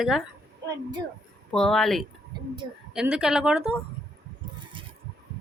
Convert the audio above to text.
వద్దు. పోవాలి. వద్దు. ఎందుకు వెళ్ళకూడదు?